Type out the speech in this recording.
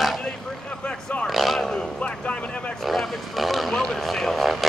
Today for FXR, Tylu, Black Diamond MX Graphics, Preferred Welder Sales.